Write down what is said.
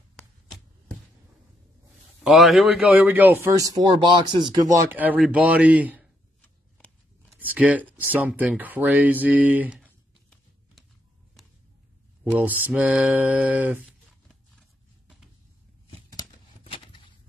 All right, here we go. Here we go. First four boxes. Good luck, everybody. Let's get something crazy. Will Smith.